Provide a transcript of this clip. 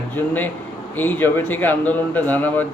জন্যে এই যবে থেকে আন্দোলনটা দানাবাজ।